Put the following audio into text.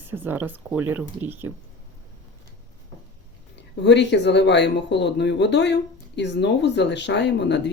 Зараз колір горіхів. Горіхи заливаємо холодною водою і знову залишаємо на 2.